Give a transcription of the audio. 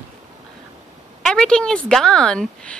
Everything is gone.